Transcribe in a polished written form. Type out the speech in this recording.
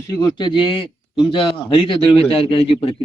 दुसरी गोष्ट, जे तुमचं हरितद्रव्य तयार करण्याची प्रक्रिया.